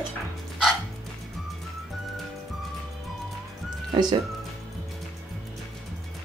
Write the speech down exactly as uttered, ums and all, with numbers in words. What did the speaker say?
ऐसे।